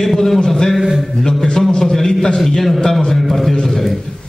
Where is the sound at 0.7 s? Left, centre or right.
Centre.